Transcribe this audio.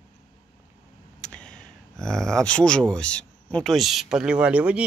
Обслуживалась. Ну, то есть подливали водичку.